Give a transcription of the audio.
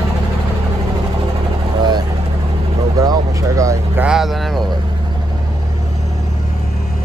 É, no grau pra chegar em casa, né, meu velho?